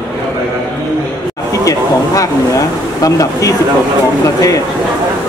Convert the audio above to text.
ที่ 7 ของภาคเหนือลำดับที่ 16 ของประเทศ